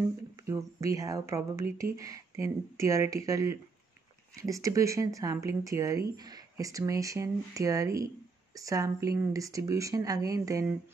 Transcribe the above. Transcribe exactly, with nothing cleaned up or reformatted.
You, we have probability, then theoretical distribution, sampling theory, estimation theory, sampling distribution again, then.